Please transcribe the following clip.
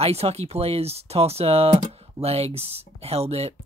Ice hockey players, torso, legs, helmet.